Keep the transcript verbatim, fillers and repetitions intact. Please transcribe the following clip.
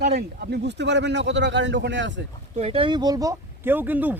Current, আপনি বুঝতে পারবেন না কতটা কারেন্ট ওখানে আছে। তো এটা আমি বলবো, কেউ কিন্তু।